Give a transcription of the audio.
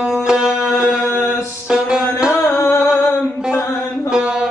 است و منم تنها.